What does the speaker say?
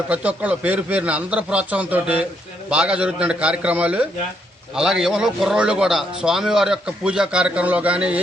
ప్రతి ఒక్కళ్ళు పేరు పేరున అందరి ప్రోత్సాహంతో బాగా జరుగుతున్న కార్యక్రమాలు. అలాగే యువలు కుర్రోళ్ళు కూడా స్వామివారి యొక్క పూజా కార్యక్రమంలో కానీ.